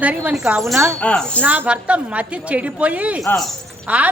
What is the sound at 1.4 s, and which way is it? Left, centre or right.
A woman's voice, right.